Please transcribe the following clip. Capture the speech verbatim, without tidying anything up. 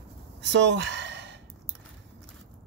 So.